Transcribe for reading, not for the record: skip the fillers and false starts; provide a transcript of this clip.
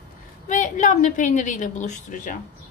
Ve labne peyniriyle buluşturacağım.